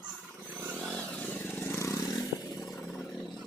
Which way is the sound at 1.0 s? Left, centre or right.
Left.